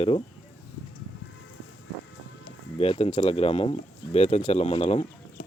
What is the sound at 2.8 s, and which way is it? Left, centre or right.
Speech, left.